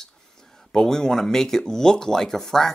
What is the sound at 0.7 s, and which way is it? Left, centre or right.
Speech, centre.